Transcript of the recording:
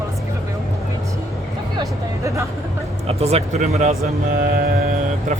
Polski, żeby ją kupić. I trafiła się ta jedyna. A to za którym razem.